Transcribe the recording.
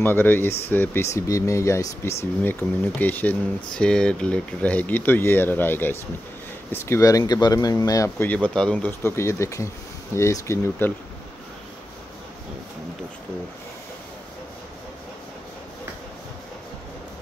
अगर इस पीसीबी में या इस पीसीबी में कम्युनिकेशन से रिलेटेड रहेगी तो ये एरर आएगा इसमें। इसकी वायरिंग के बारे में मैं आपको ये बता दूं दोस्तों कि ये देखें, ये इसकी न्यूट्रल दोस्तों।